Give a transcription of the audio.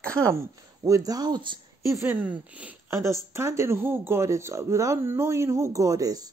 Come without even understanding who God is, without knowing who God is.